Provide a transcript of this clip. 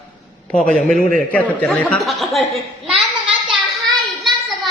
พ่อก็ยังไม่รู้เลยแก้วทำจากอะไรครับ อะไร นั้นนะคะจะให้นั่งสมา